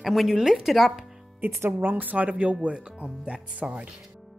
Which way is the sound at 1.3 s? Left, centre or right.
Right.